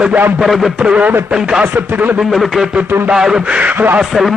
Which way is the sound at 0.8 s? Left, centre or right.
Centre.